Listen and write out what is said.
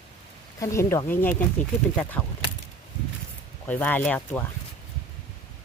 คันเห็นดอกใหญ่ๆจังสิคือเป็นตาเฒ่าแท้ ข่อยว่าแล้วตัว